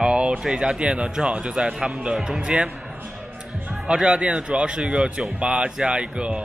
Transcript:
然后这一家店呢，正好就在他们的中间。然后这家店呢，主要是一个酒吧加一个。